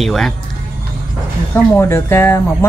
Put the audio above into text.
Chiều ăn. Có mua được một món.